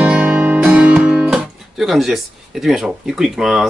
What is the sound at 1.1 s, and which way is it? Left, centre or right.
Guitar, centre.